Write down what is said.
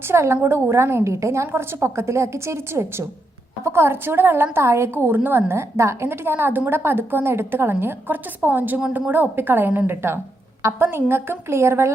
കുറച്ച് വെള്ളം കൂടെ ഊറാൻ വേണ്ടിയിട്ട് ഞാൻ കുറച്ച് പൊക്കത്തിലാക്കി ചെരിച്ചു വെച്ചു. അപ്പോൾ കുറച്ചുകൂടെ വെള്ളം താഴേക്ക് ഊർന്നു വന്ന് ദാ എന്നിട്ട് ഞാൻ അതും കൂടെ പതുക്കെ ഒന്ന് എടുത്ത് കളഞ്ഞ് കുറച്ച് സ്പോഞ്ചും കൊണ്ടും കൂടെ ഒപ്പിക്കളയുന്നുണ്ട് കേട്ടോ. അപ്പം നിങ്ങൾക്കും ക്ലിയർ വെള്ളം